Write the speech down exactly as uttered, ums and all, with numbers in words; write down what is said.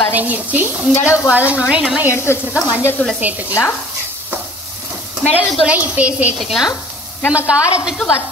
வதங்கிருச்சு. இந்த அளவுக்கு வதங்கினோடனே நம்ம எடுத்து வச்சிருக்க மஞ்சத்தூளை சேர்த்துக்கலாம். மிளகுத்தூளை இப்பயே சேர்த்துக்கலாம். நம்ம காரத்துக்கு வத்த